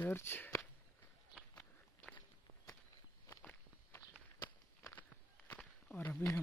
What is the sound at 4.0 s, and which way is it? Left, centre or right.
Walk, left.